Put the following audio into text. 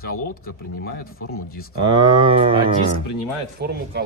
Колодка принимает форму диска. А диск принимает форму колодки.